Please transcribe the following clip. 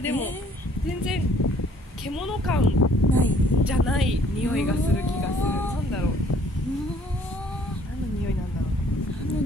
でも全然獣感ないじゃない匂いがする気がする。なんだろう、何の匂いなんだろう。何の。